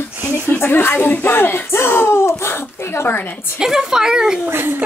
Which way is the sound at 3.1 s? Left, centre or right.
Left.